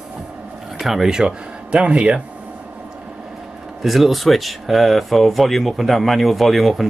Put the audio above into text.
I can't really show. Down here, there's a little switch for volume up and down, manual volume up and